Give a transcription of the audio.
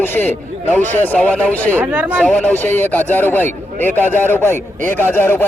900, 900, 925, 925, 1000 रुपये, 1000 रुपये, 1000 रुपये.